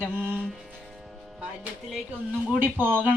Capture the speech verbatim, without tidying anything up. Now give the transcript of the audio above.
ബാല്യത്തിലേക്ക് ഒന്നും കൂടി പോകണം.